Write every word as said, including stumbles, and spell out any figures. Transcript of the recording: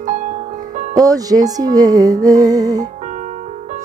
Oh Jésus.